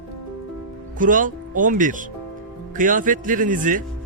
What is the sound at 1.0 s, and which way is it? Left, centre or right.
A man's voice, right.